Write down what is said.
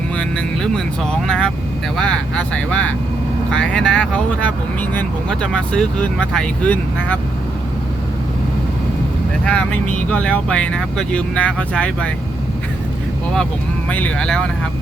11,000หรือ12,000นะครับ แต่ว่าอาศัยว่าขายให้น้าเขาถ้าผมมีเงินผมก็จะมาซื้อคืนมาไถ่คืนนะครับ แต่ถ้าไม่มีก็แล้วไปนะครับ ก็ยืมน้าเขาใช้ไป เพราะว่าผมไม่เหลือแล้วนะครับ